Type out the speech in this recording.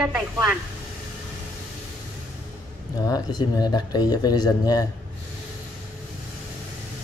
Tài khoản. Đó, cái sim này là đặc trị cho Verizon nha.